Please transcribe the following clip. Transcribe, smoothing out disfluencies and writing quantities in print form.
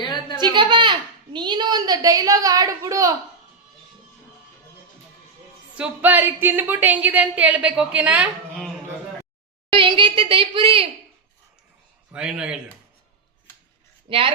ಚಿಕ್ಕಪ್ಪ, ನೀನು ಒಂದು ಡೈಲಾಗ್ ಆಡು ಬಿಡು. ಸೂಪರ್. ಈಗ ತಿಂದ್ಬಿಟ್ಟು ಹೆಂಗಿದೆ ಅಂತ ಹೇಳ್ಬೇಕು, ಓಕೆನಾ? ಹೆಂಗೈತೆ ದೈಪುರಿ? ಫೈನ್ ಆಗಿದೆ. ಯಾರು?